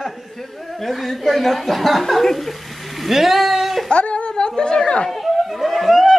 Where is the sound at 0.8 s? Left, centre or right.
Centre.